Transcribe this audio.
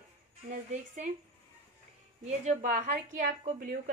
नज़दीक से। ये जो बाहर की आपको ब्लू।